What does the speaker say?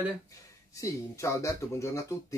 Sì, ciao Alberto, buongiorno a tutti.